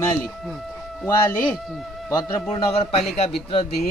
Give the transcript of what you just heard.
हिमाली उहाँले भद्रपुर नगरपालिकाभित्र।